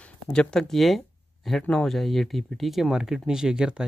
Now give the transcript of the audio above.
जब तक ये हिट ना हो जाए ये टीपी, ठीक है, मार्केट नीचे गिरता है।